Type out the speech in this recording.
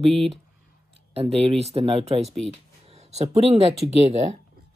Bead, and there is the NoTrace bead. So putting that together,